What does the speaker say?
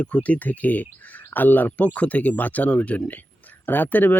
ক্ষতি থেকে আল্লাহর পক্ষ থেকে বাঁচানোর জন্যে। রাতের।